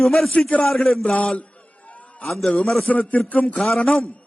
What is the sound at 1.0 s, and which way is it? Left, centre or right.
Speech, left.